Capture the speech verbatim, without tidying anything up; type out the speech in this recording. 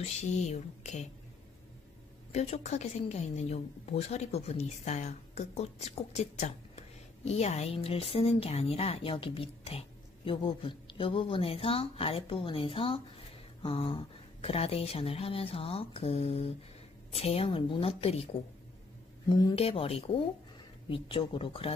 붓이 이렇게 뾰족하게 생겨있는 요 모서리 부분이 있어요. 그 꼭지, 꼭지점. 이 아이를 쓰는 게 아니라 여기 밑에 요 부분, 요 부분에서 아랫부분에서 어, 그라데이션을 하면서 그 제형을 무너뜨리고 뭉개버리고 위쪽으로 그라.